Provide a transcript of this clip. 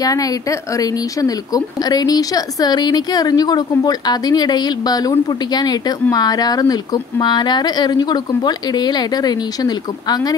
ായിട്ട് റെനീഷ നിൽക്കും. റെനീഷ സെറീനയ്ക്ക് എറിഞ്ഞു കൊടുക്കുമ്പോൾ അതിനിടയിൽ ബലൂൺ പൊട്ടിക്കാനായിട്ട് മാരാറ് നിൽക്കും. മാരാറ് എറിഞ്ഞു കൊടുക്കുമ്പോൾ ഇടയിലായിട്ട് റെനീഷ നിൽക്കും. അങ്ങനെ.